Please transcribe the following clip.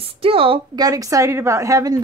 Still got excited about having